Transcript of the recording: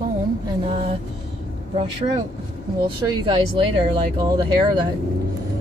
Comb and brush her out. And we'll show you guys later, like all the hair that